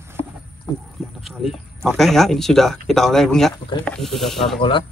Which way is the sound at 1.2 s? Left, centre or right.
Centre.